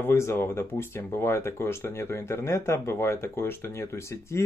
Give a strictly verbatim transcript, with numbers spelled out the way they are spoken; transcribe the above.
Вызовов. Допустим, бывает такое, что нету интернета, бывает такое, что нету сети.